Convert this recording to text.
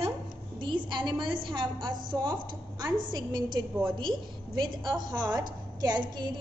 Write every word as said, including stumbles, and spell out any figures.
These animals have a soft, unsegmented body with a hard calcareous.